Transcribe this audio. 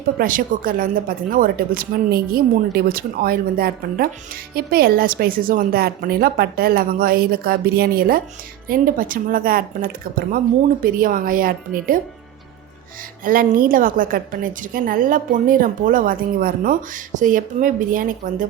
இப்போ ப்ரெஷர் குக்கரில் வந்து பார்த்திங்கன்னா 1 டேபிள் ஸ்பூன் நெய், 3 table spoon oil வந்து ஆட் பண்ணுறேன். இப்போ எல்லா ஸ்பைசஸும் வந்து ஆட் பண்ணிடலாம். பட்டை, லவங்கம், ஏலக்காய், பிரியாணி இலை, 2 பச்சை மிளகாய் ஆட் பண்ணதுக்கப்புறமா 3 பெரிய வெங்காயம் ஆட் பண்ணிவிட்டு நல்லா நீல வாக்கில் கட் பண்ணி வச்சுருக்கேன். நல்லா பொன்னிறம் போல் வதங்கி வரணும். ஸோ எப்போவுமே பிரியாணிக்கு வந்து